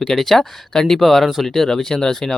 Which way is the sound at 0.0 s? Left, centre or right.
Centre.